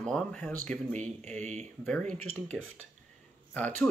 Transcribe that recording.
Mom has given me a very interesting gift. Two.